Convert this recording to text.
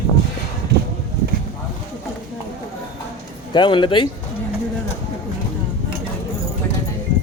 काय म्हणलं ताई?